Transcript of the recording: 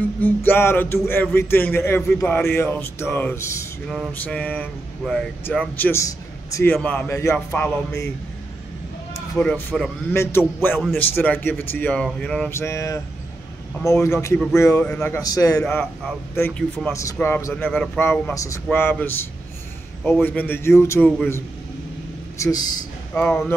You gotta do everything that everybody else does. You know what I'm saying? Like, I'm just TMI, man. Y'all follow me for the mental wellness that I give it to y'all. You know what I'm saying? I'm always gonna keep it real. And like I said, I thank you for my subscribers. I never had a problem with my subscribers. Always been the YouTubers. Just, I don't know.